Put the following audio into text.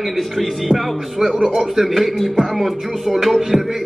It's crazy. I swear all the ops them hate me, but I'm on drill so low key the.